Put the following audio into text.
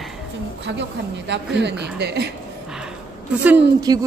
좀 과격합니다, 표현이. 네. 무슨 기구?